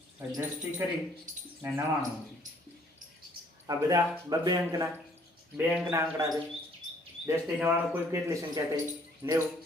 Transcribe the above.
હવે 10થી કરી ને 99 સુધી આ બધા બબે અંકના, બે અંકના આંકડા છે. 10થી 99 કોઈ કેટલી સંખ્યા થઈ? 90.